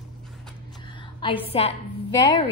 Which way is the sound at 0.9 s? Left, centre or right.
Centre.